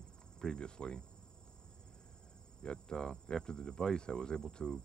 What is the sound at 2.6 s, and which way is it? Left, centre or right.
Cricket, left.